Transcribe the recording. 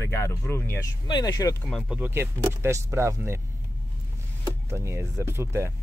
Zegarów również. No i na środku mam podłokietnik, też sprawny. To nie jest zepsute.